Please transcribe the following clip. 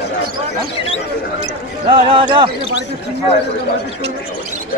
যা যা যা।